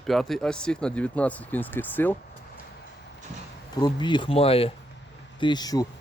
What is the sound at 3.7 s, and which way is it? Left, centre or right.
Speech, centre.